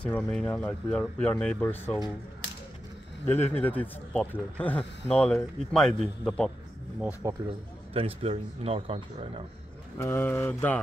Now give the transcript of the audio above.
In Romania, like we are neighbors, so believe me that it's popular. Nole, it might be the most popular tennis player in our country right now. Da.